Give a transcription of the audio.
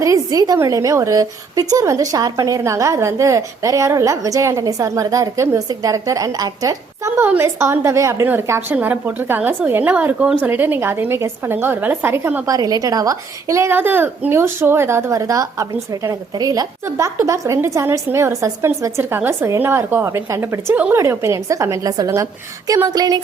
ஜீ தமிழ்லையுமே ஒரு பிக்சர் வந்து ஷேர் பண்ணியிருந்தாங்க. அது வந்து வேற யாரும் இல்லை, விஜய் ஆண்டனி சார் மாதிரி தான் இருக்கு. Music director and actor. சம்பவம் is on the வே அப்படின்னு ஒரு கேப்ஷன் வேற போட்டிருக்காங்க. ஸோ என்னவா இருக்கும்னு சொல்லிட்டு நீங்க அதையுமே கெஸ் பண்ணுங்க. ஒருவேளை சரிகமப ரிலேட்டடாவா இல்லை ஏதாவது நியூஸ் ஷோ ஏதாவது வருதா அப்படின்னு சொல்லிட்டு எனக்கு தெரியல. So back to back ரெண்டு சேனல்ஸுமே ஒரு சஸ்பென்ஸ் வச்சிருக்காங்க. ஸோ என்னவா இருக்கும் அப்படின்னு கண்டுபிடிச்சு உங்களுடைய ஒப்பீனியன்ஸை கமெண்ட்ல சொல்லுங்க. ஓகே மக்களே.